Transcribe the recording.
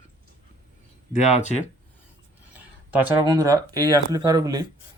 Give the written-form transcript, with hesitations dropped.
দেওয়া আছে। তাছাড়া বন্ধুরা, এই অ্যাম্পলিফায়ারগুলি